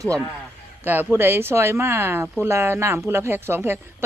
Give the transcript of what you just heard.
ท่วม ก็ผู้ใดซอยมาผู้ละน้ำผู้ละแพ็คสองแพ็ค